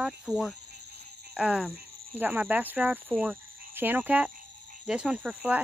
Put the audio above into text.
Got my bass rod for channel cat, this one for flat.